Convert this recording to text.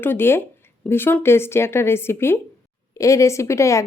দিয়ে ভীষণ টেস্টি একটা রেসিপি। এই রেসিপিটা।